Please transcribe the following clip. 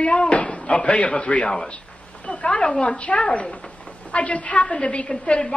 Hours. I'll pay you for 3 hours. Look, I don't want charity. I just happen to be considered